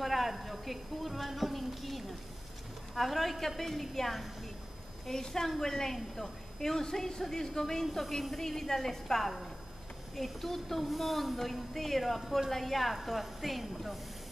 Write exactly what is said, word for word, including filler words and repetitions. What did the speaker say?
Coraggio che curva non inchina. Avrò i capelli bianchi e il sangue lento e un senso di sgomento che imbrivida le spalle e tutto un mondo intero appollaiato, attento.